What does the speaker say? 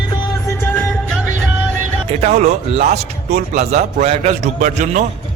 এটা হলো last toll plaza Prayagraj ঢুকবার জন্য।